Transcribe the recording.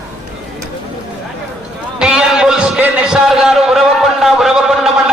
TN bulls K Nisar గారు, ఉరవకొండ మండలం.